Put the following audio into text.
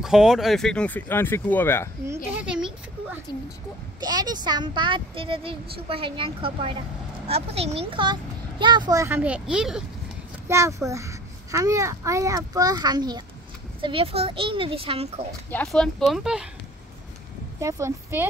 Kort, og I fik en figur hver. Det her, det er min figur. Det er min figur. Det er det samme, bare det der, det er superhelt, jeg er en cowboy der. Og prøv at se min kort. Jeg har fået ham her ild. Jeg har fået ham her, og jeg har fået ham her. Så vi har fået en af de samme kort. Jeg har fået en bombe. Jeg har fået en fisk.